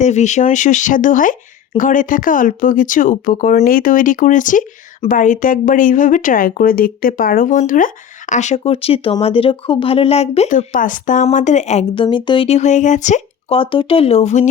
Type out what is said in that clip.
ভীষণ সুস্বাদু হয়। ঘরে থাকা অল্প কিছু উপকরণেই তৈরি করেছি। বাড়িতে একবার এইভাবে ট্রাই করে দেখতে পারো বন্ধুরা, আশা করছি তোমাদেরও খুব ভালো লাগবে। তো পাস্তা আমাদের একদমই তৈরি হয়ে গেছে। কতটা লোভনীয়।